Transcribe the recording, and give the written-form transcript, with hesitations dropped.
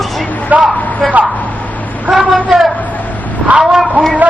시입니다. 제가. 그러면 이제 4월 9일날.